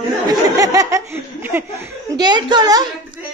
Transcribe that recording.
Gate खोलो।